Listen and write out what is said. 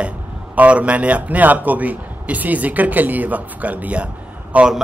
और मैंने अपने आप को भी इसी जिक्र के लिए वक्फ कर दिया। और।